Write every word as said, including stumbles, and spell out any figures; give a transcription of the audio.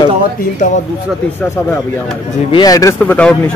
तवा, तीन तवा, दूसरा तीसरा सब है भैया हमारे पास। जी भैया एड्रेस तो बताओ अपनी।